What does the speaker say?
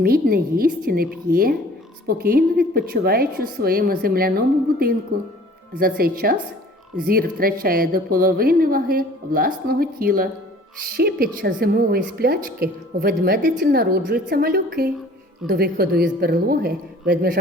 Ведмідь не їсть і не п'є, спокійно відпочиваючи у своєму земляному будинку. За цей час звір втрачає до половини ваги власного тіла. Ще під час зимової сплячки у ведмедиці народжуються малюки. До виходу із берлоги ведмежа.